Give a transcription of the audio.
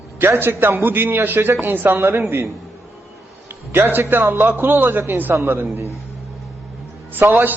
Gerçekten bu dini yaşayacak insanların dini. Gerçekten Allah'a kul olacak insanların dini. Savaş.